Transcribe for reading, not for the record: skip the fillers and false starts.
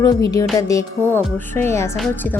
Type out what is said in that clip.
পুরো ভিডিওটা দেখো অবশ্যই, আশা করছি।